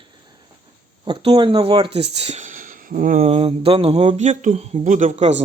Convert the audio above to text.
Актуальна вартість даного об'єкту буде вказана.